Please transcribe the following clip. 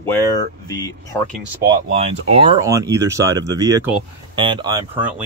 where the parking spot lines are on either side of the vehicle, and I'm currently